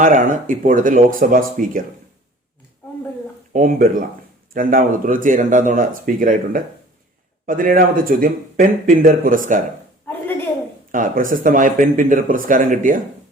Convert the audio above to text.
ആരാണ് ഇപ്പോഴത്തെ ലോക്സഭാ സ്പീക്കർ? ഓം ബിർള. തുടർച്ചയായി രണ്ടാം തവണ സ്പീക്കറായിട്ടുണ്ട്. 17-ാമത്തെ ചോദ്യം, പെൻ പിന്റർ പുരസ്കാരം. പ്രശസ്തമായ പെൻ പിന്റർ പുരസ്കാരം കിട്ടിയ?